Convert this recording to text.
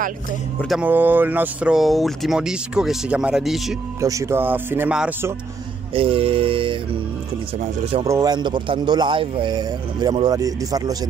Portiamo il nostro ultimo disco che si chiama Radici, che è uscito a fine marzo e quindi insomma ce lo stiamo promuovendo, portando live e non vediamo l'ora di farlo sentire.